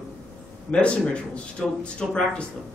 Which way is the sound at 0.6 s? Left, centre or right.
Centre.